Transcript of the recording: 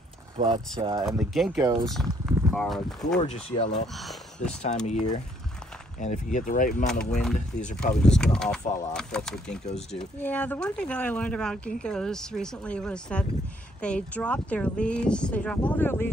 But, and the ginkgos are a gorgeous yellow this time of year. And if you get the right amount of wind, these are probably just going to all fall off. That's what ginkgos do. Yeah, the one thing that I learned about ginkgos recently was that they drop their leaves. They drop all their leaves.